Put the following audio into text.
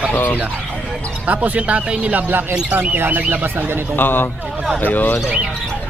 Kapatid sila. Tapos yung tatay nila black and tan, kaya naglabas ng ganitong Oo. Ayun.